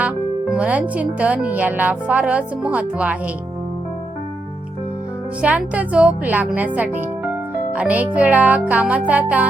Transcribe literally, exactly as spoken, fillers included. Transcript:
मननचिंतन याला फारच महत्व आहे. शांत झोप लागण्यासाठी अनेक वेळा कामाचा ताण.